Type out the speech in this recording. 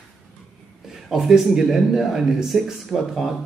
Auf dessen Gelände eine 6 Quadrat.